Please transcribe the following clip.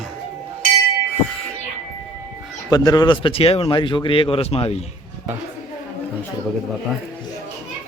15 વર્ષ પછી આવ્યો, પણ મારી છોકરી એક વર્ષમાં આવી. ભગત બાપા.